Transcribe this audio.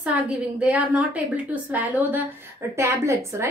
Are giving, they are not able to swallow the tablets, right?